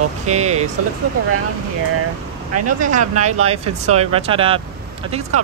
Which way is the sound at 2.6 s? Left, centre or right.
Right.